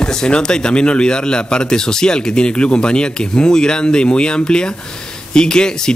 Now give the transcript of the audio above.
Se nota, y también no olvidar la parte social que tiene el Club Compañía, que es muy grande y muy amplia, y que si